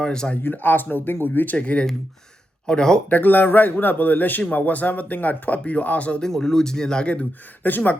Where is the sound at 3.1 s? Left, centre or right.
Left.